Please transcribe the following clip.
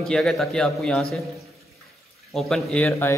किया गया ताकि आपको यहाँ से ओपन एयर आए।